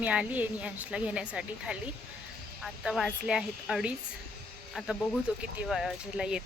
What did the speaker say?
मी आली आहे नियांशला घेण्यासाठी खाली. आता वाजले आहेत 2:30. आता बघू तो किती वाजेला येतो.